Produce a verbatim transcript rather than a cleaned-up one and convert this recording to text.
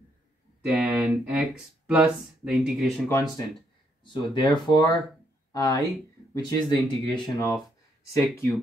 tan x plus the integration constant. So therefore I, which is the integration of sec cube.